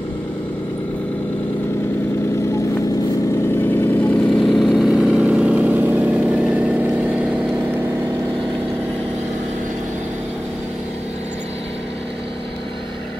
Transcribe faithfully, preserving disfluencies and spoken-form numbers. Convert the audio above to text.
(no speech)